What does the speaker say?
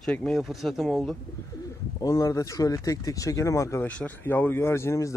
Çekmeye fırsatım oldu. Onları da şöyle tek tek çekelim arkadaşlar. Yavru güvercinimiz de.